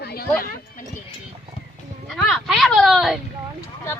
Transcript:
มันเก่งจริง แพ้หมดเลย